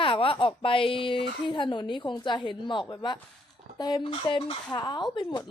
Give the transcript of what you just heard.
หากว่าออกไปที่ถนนนี้คงจะเห็นหมอกแบบว่า เต็มเต็มขาวไปหมด